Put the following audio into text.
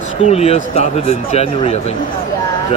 School year started in January, I think. Yeah.